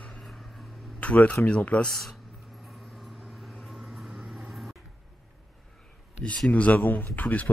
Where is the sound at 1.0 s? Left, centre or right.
Left.